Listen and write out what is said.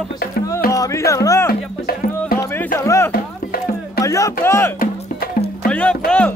స్వామి శరణం, స్వామి శరణం, అయ్యప్ప అయ్యప్ప.